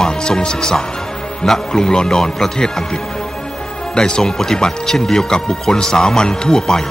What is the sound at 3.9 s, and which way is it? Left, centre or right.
Speech, centre.